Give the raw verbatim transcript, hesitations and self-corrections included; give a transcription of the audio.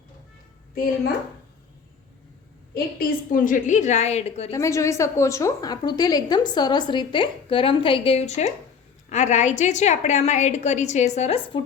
તેલમાં એક ટીસ્પૂન જેટલી રાઈ એડ કરી. તમે જોઈ શકો છો, આપણું તેલ એકદમ સરસ રીતે ગરમ થઈ ગયું છે. આ રાઈ જે છે આપણે આમાં એડ કરી છે એ સરસ.